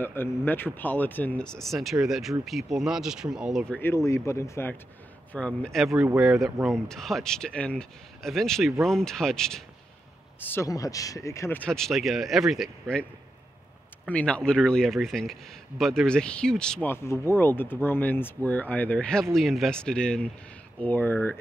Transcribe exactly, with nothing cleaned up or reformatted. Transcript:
A metropolitan center that drew people not just from all over Italy, but in fact from everywhere that Rome touched. And eventually Rome touched so much, it kind of touched like uh, everything, right? I mean, not literally everything, but there was a huge swath of the world that the Romans were either heavily invested in or